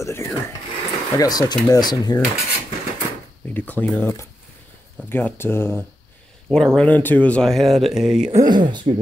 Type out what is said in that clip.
With it here. I got such a mess in here. Need to clean up. I've got, what I run into is I had a, excuse me,